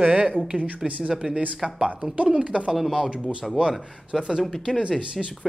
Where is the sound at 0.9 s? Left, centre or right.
Right.